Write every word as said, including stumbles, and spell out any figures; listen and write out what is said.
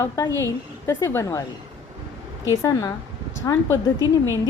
लावता येईल तसे बनवावे. केसांना छान पद्धतीने मेहंदी.